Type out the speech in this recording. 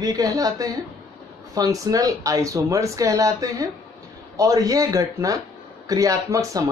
कहलाते हैं, functional isomers कहलाते हैं, और यह घटना क्रियात्मक